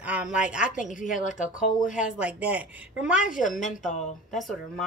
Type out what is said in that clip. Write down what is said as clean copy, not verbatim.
Like I think if you have like a cold, it has like that. Reminds you of menthol. That's what it reminds.